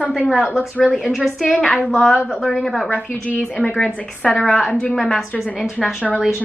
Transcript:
Something that looks really interesting. I love learning about refugees, immigrants, etc. I'm doing my master's in international relations.